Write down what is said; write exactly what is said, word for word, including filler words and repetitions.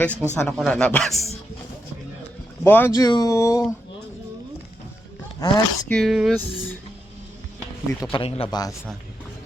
Guys, kung saan ako lalabas. Bonjour! Ah, excuse. Dito pala yung labasan.